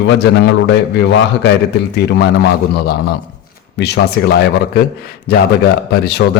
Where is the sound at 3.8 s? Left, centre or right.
Left.